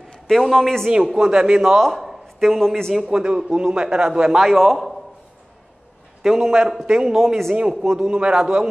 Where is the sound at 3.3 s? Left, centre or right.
Right.